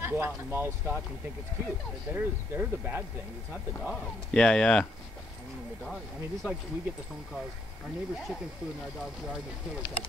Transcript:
Go out and maul stalk and think it's cute. They're the bad things. It's not the dog. Yeah, yeah. I mean, the dog. I mean, just like we get the phone calls, our neighbor's chicken flew in our dog's yard and killed it.